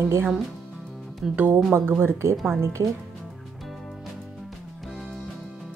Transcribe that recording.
हम 2 मग भर के पानी के।